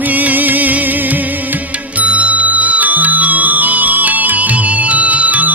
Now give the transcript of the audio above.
(no speech)